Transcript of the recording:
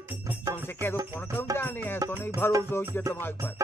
तुमसे कह दो, कौन कहूँ जाने है, तो नहीं भरोसा हो गया तुम्हारे ऊपर।